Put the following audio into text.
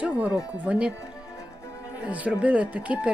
Цього року вони зробили такі.